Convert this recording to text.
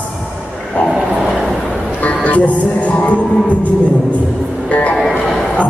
Que excede todo entendimento.